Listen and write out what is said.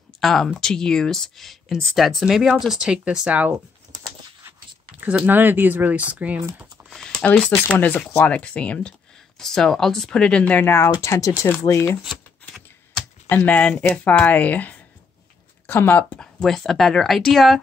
to use instead. So maybe I'll just take this out because none of these really scream. At least this one is aquatic themed. So I'll just put it in there now tentatively. And then if I come up with a better idea,